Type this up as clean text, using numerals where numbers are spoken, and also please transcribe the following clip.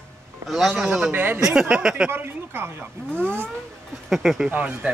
Lá no JBL. Tem barulhinho no carro já. Ah, mas o